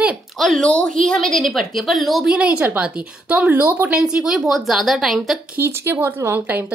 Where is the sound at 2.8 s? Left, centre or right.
Right.